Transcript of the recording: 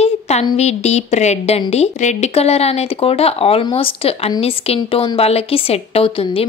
Tanvi deep red అండి. Red colour అనేది కూడా ఆల్మోస్ట్ అన్ని స్కిన్ టోన్ వాళ్ళకి సెట్ అవుతుంది.